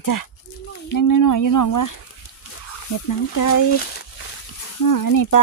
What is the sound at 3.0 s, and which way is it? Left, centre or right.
Speech, left.